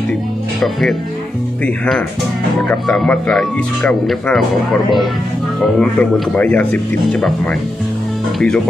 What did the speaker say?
ติดประเภท ที่ 5 นะครับตามมาตรา 29 วงเล็บ 5 ของพรบของประมวลกฎหมายยาเสพติดฉบับใหม่ ปี